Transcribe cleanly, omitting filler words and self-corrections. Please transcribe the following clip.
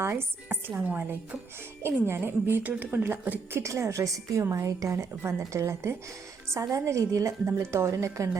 Guys, അസ്സലാമു അലൈക്കും. ഇനി ഞാൻ ബീട്രൂട്ട് കൊണ്ടുള്ള ഒരു കിടിലൻ റെസിപ്പിയുമായിട്ടാണ് വന്നിട്ടുള്ളത്. സാധാരണ രീതിയിൽ നമ്മൾ തോരനൊക്കെ.